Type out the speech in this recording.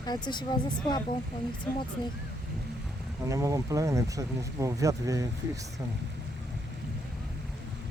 Ale coś chyba za słabo, oni chcą mocniej. No nie mogą peleryny przednieść, bo wiatr wieje w ich stronę.